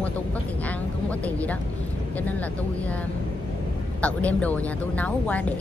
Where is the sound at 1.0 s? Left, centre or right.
Centre.